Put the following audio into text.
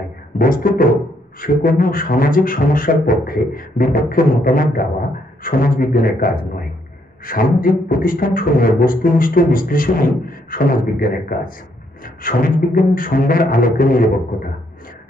বস্তুত সে কোনো সামাজিক সমস্যার পক্ষে বিপক্ষে মতামত দেওয়া সমাজবিজ্ঞানের কাজ নয়। সামাজিক প্রতিষ্ঠানসমূহের বস্তুনিষ্ঠ বিশ্লেষণই সমাজবিজ্ঞানের কাজ। সমাজবিজ্ঞানের সংজ্ঞার আলোকে নিরপেক্ষতা।